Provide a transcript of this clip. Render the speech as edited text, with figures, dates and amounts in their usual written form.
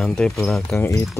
Lantai belakang itu.